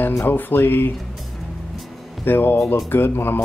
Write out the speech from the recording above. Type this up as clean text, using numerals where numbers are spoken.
And hopefully they will all look good when I'm